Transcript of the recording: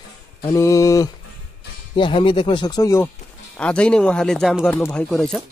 अनि यहाँ हामी देख्न सक्छौँ यो आजै नै उहाँहरूले जाम गर्नुभएको रहेछ।